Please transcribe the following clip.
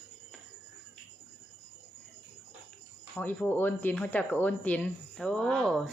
ของอีโพโอนตินของเจ้าก็โอนตินโอ้